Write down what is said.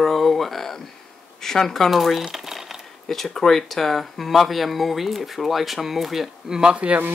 Sean Connery. It's a great mafia movie. If you like some mafia.